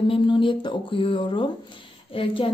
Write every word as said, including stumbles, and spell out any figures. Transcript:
Memnuniyetle okuyorum.